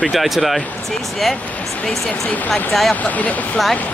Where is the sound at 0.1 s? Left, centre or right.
Centre.